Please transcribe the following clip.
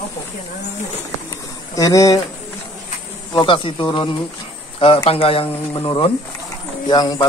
Ini lokasi turun tangga yang menurun, yang.